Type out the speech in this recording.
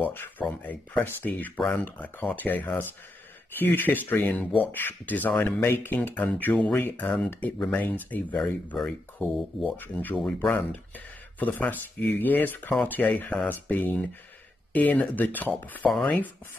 Watch from a prestige brand. Cartier has huge history in watch design and making and jewelry, and it remains a very, very cool watch and jewelry brand. For the past few years, Cartier has been in the top five.